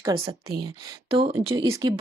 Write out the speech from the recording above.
कर सकते हैं। तो जो इसकी।